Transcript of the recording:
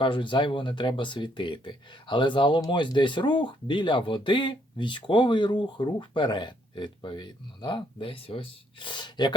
Кажуть, зайвого не треба світити. Але загалом ось десь рух біля води, військовий рух, рух вперед, відповідно. Да? Десь ось. Яка